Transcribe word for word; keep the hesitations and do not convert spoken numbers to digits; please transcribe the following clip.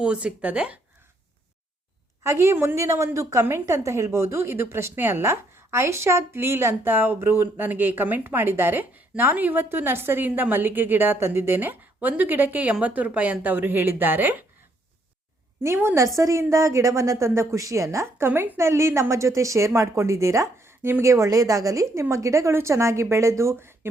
ಸಿಗ್ತದೆ. ಹಾಗೆಯೇ ಮುಂದಿನ ಒಂದು ಕಮೆಂಟ್ ಅಂತ ಹೇಳ್ಬೋದು, ಇದು ಪ್ರಶ್ನೆ ಅಲ್ಲ. ಆಯಿಷಾ ಲೀಲ್ ಅಂತ ಒಬ್ಬರು ನನಗೆ ಕಮೆಂಟ್ ಮಾಡಿದ್ದಾರೆ. ನಾನು ಇವತ್ತು ನರ್ಸರಿಯಿಂದ ಮಲ್ಲಿಗೆ ಗಿಡ ತಂದಿದ್ದೇನೆ, ಒಂದು ಗಿಡಕ್ಕೆ ಎಂಬತ್ತು ರೂಪಾಯಿ ಅಂತ ಅವರು ಹೇಳಿದ್ದಾರೆ. ನೀವು ನರ್ಸರಿಯಿಂದ ಗಿಡವನ್ನು ತಂದ ಖುಷಿಯನ್ನು ಕಮೆಂಟ್ನಲ್ಲಿ ನಮ್ಮ ಜೊತೆ ಶೇರ್ ಮಾಡ್ಕೊಂಡಿದ್ದೀರಾ. ನಿಮಗೆ ಒಳ್ಳೆಯದಾಗಲಿ, ನಿಮ್ಮ ಗಿಡಗಳು ಚೆನ್ನಾಗಿ ಬೆಳೆದು.